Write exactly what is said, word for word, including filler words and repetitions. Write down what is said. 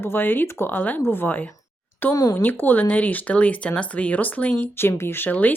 Буває рідко, але буває. Тому ніколи не ріжте листя на своїй рослині, чим більше листя,